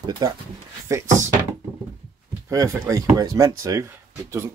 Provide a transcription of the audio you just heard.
But that fits perfectly where it's meant to. It doesn't